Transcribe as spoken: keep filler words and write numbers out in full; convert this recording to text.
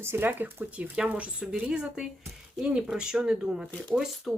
Усіляких кутів. Я можу собі різати і ні про що не думати. Ось тут.